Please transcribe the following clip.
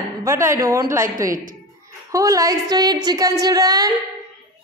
But I don't like to eat. Who likes to eat chicken, children?